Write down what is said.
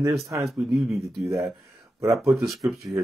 There's times we do need to do that, but I put the scripture here.